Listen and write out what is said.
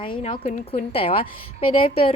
เนาะคุ้นๆแต่ว่าไม่ได้ไป